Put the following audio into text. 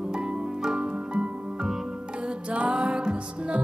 The darkest night.